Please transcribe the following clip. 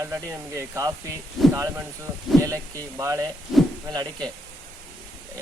Already ನಮಗೆ coffee, ಕಾಳುಮೆಣಸು, ಏಲಕ್ಕಿ, ಬಾಳೆ, ಆಮೇಲೆ ಅಡಿಕೆ.